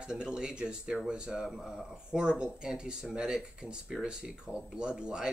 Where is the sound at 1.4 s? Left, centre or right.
Centre.